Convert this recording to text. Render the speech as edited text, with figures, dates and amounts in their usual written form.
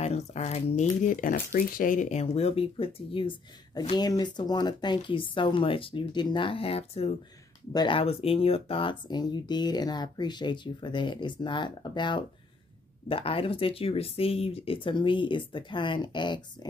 Items are needed and appreciated and will be put to use. Again, Ms. Tawanna, thank you so much. You did not have to, but I was in your thoughts and you did, and I appreciate you for that. It's not about the items that you received. To me, it's the kind acts.